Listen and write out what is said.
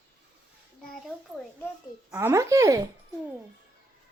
দাঁড়াও, পড়ে দিচ্ছি। আমাকে? হুম।